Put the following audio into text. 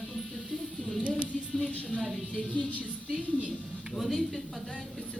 Конституцію, не роз'яснивши навіть, якій частині вони підпадають під.